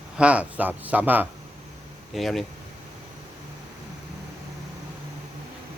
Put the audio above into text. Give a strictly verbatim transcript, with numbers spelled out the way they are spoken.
ห้าสามสามห้า เห็นไหมครับนี่